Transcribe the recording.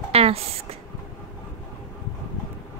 Ask.